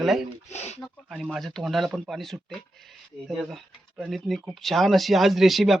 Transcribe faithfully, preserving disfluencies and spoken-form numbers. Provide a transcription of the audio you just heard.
लागलाय आणि माझ्या तोंडाला पण पाणी सुटते. तर बघा, प्रणितने खूप छान अशी आज रेसिपी.